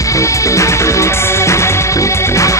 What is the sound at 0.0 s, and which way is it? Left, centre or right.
Music, left.